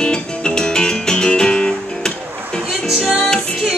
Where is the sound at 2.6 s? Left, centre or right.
Centre.